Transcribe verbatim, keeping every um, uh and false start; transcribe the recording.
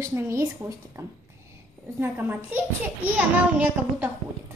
И с хвостиком. Знаком отличия, и она у меня как будто ходит.